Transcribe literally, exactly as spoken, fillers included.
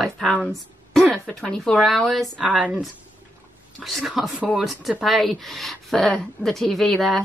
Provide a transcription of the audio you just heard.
Pounds for twenty-four hours, and I just can't afford to pay for the T V there.